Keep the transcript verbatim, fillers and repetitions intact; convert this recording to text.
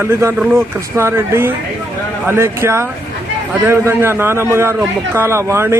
తల్లిదండ్రులు కృష్ణారెడ్డి, అలేఖ్య, అదేవిధంగా నానమ్మ గారు ముక్కాల వాణి.